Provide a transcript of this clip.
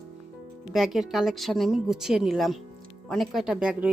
ব্যাগের কালেকশান আমি গুছিয়ে নিলাম। অনেক কয়টা ব্যাগ।